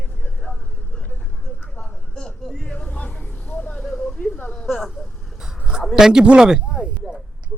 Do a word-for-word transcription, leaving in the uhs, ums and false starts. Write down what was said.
ট্যাঙ্কি ফুল হবে।